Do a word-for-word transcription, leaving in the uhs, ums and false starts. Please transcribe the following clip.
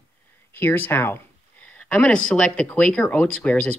Here's how. I'm gonna select the Quaker Oat Squares as